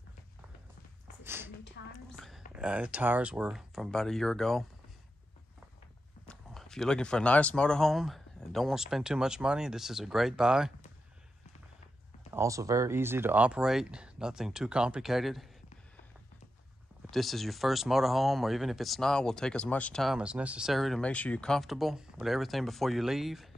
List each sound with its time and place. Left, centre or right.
1.2 s a sound: centre
1.8 s whispering: left
2.5 s speech: centre
6.2 s speech: centre
12.3 s speech: centre
17.1 s speech: centre